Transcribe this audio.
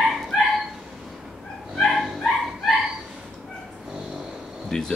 These